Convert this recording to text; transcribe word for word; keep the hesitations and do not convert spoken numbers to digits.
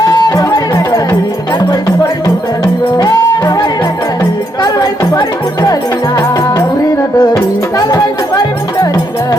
नवरी नटली कालबाई सुपारी फुटली ग. नवरी नटली कालबाई सुपारी फुटली ग. नवरी नटली. कालबाई सुपारी फुटली ग.